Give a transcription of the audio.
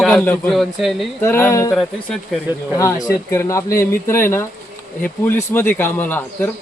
जीवनशैली तर मित्राचे शेतकरी जीवन. हा, शेतकऱ्यांना आपले हे मित्र आहे ना, हे पोलीस मध्ये कामाला तर.